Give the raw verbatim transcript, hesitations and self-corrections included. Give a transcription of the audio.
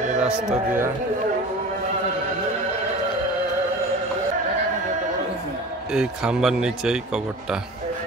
এই রাস্তা দিয়া এই খাম্বার নিচেই কবরটা।